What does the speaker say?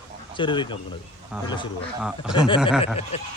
ചെറിയ റേറ്റ് കൊടുക്കുന്നത് 1 ലക്ഷം രൂപ. ആ.